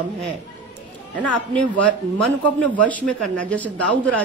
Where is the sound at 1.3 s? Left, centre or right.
Right.